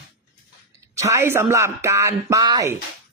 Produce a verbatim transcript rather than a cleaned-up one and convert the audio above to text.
ใช้สำหรับการป้าย